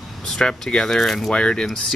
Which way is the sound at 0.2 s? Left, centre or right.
Centre.